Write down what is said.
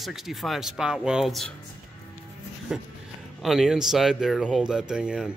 65 spot welds on the inside there to hold that thing in.